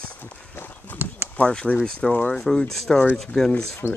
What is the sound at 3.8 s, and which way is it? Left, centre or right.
Speech, left.